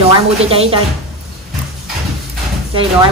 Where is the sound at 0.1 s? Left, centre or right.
Centre.